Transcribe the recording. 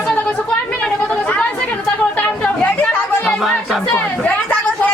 কথা কইছে, কয় মিনিটে কথা কইছে, কয় সেকেন্ডে, তারপর টাইমটা। আমার টাইম কয়।